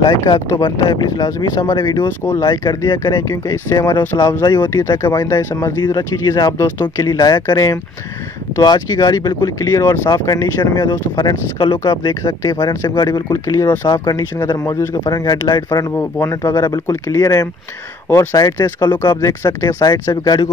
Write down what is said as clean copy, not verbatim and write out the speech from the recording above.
Like का हक तो बनता है, प्लीज़ लाजमी से हमारे वीडियोस को लाइक कर दिया करें, क्योंकि इससे हमारे हौसला अफजाई होती है ताकि आइंदा इस मज़ीद और अच्छी चीज़ें आप दोस्तों के लिए लाया करें। तो आज की गाड़ी बिल्कुल क्लियर और साफ़ कंडीशन में है दोस्तों। फ्रंट से इसका लुक आप देख सकते हैं, फ्रंट से गाड़ी बिल्कुल क्लियर और साफ़ कंडीशन के अंदर मौजूद है। Front headlight, front bonnet वगैरह बिल्कुल क्लियर है। और साइड से इसका लुक आप देख सकते हैं, साइड से भी गाड़ी को।